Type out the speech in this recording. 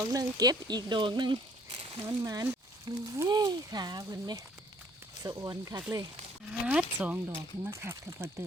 อกหนึ่งเก็บอีกดอกหนึ่ง มันมัน นี่ขาเพิ่นไหม สะออนคักเลยอาดสองดอกขึ้นมาคักเถอะพอเตอ